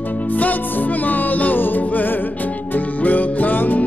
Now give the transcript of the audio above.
Folks from all over will come.